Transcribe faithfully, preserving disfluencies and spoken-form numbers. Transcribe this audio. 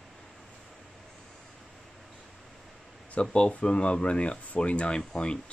So both of them are running at forty-nine point.